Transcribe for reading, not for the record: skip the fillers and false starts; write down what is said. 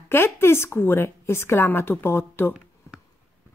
Tacchette scure! Esclama Topotto.